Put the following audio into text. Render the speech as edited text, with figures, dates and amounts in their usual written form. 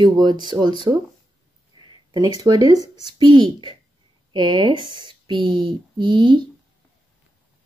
Words also. The next word is speak. S-P-E.